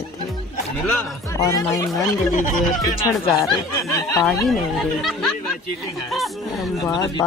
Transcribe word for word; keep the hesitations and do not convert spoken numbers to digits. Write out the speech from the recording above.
थे। और हमारी नंद जी जो है पिछड़ जा रही थी, पा ही नहीं रही थी। और हम बार।